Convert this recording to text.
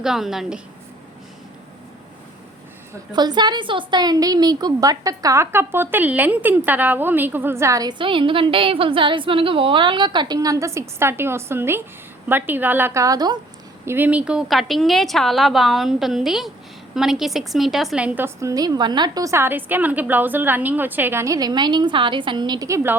ఉందండి. ఫుల్ శారీస్ వస్తాయండి మీకు, బట్ కాకపోతే లెంత్ ఇంత రావు మీకు ఫుల్ శారీస్. ఎందుకంటే ఫుల్ శారీస్ మనకి ఓవరాల్గా కటింగ్ అంతా 630 వస్తుంది. బట్ ఇవి అలా కాదు, ఇవి మీకు కటింగే చాలా బాగుంటుంది. మనకి 6 మీటర్స్ లెంత్ వస్తుంది. 1 ఆర్ 2 శారీస్కే మనకి బ్లౌజులు రన్నింగ్ వచ్చాయి, కానీ రిమైనింగ్ శారీస్ అన్నిటికీ బ్లౌజ్.